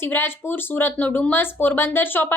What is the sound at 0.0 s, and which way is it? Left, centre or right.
A woman's voice, left.